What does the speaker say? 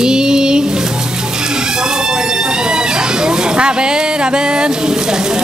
Y a ver, a ver.